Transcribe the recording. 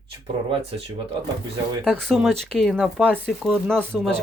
Чи прорветься, чи а так взяли. Так сумочки і на пасіку, одна сумочка.